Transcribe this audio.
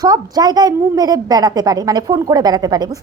সব জায়গায় মুখ মেরে বেড়াতে পারে, মানে ফোন করে বেড়াতে পারে।